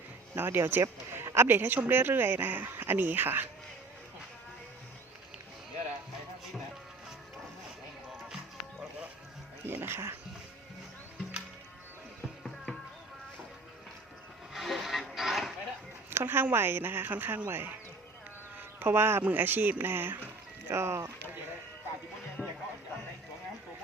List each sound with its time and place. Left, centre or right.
0.3 s a man's voice: right
9.6 s speech: right
14.5 s a sound: centre
16.0 s speech: right
18.8 s speech: right
20.7 s speech: right
22.4 s music: centre